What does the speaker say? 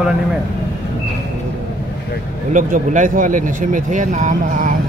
Colony में। वो लोग जो बुलाए थे वाले नशे में थे या ना आम?